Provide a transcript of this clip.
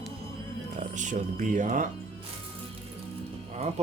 Teraz się odbija. A.